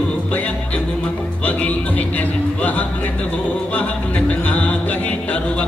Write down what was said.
රූපයක් ඇඹුමක් වගේ ඔහෙ ඇස් වහක් නැත හෝ වහක් නැත ආකහේ තරුවක්.